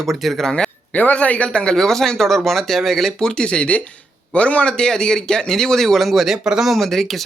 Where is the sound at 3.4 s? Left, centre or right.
Left; by 6.7 s centre.